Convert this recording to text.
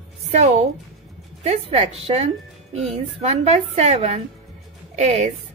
So this fraction means 1 by 7 is